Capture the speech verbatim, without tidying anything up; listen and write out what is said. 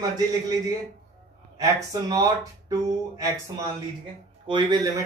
मर्जी लिख लीजिए, x not to x मान लीजिए, कोई भी लिमिट।